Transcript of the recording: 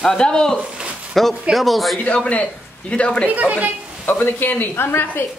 Oh, doubles! Oh, doubles. Oh, you get to open it. You get to open it. Here you go, JJ. Open the candy. Unwrap it.